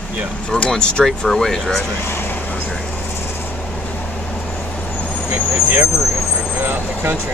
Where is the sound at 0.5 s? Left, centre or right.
Left.